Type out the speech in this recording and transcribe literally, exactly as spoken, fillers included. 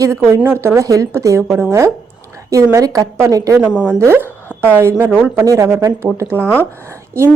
இதுக்கு இன்னொருத்தரோட ஹெல்ப் தேவைப்படுங்க. இது மாதிரி கட் பண்ணிவிட்டு நம்ம வந்து இது மாதிரி ரோல் பண்ணி ரப்பர் பேண்ட் போட்டுக்கலாம். இந்த.